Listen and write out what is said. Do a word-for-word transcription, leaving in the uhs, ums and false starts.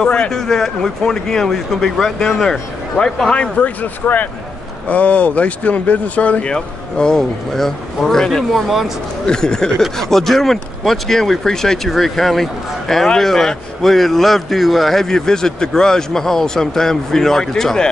If we do that and we point again, we're going to be right down there. Right behind Briggs and Stratton. Oh, they still in business, are they? Yep. Oh, well. Okay. For a few more months. Well, gentlemen, once again, we appreciate you very kindly, and right, we'll, uh, we'd love to uh, have you visit the Garage Mahal sometime if you're in Arkansas.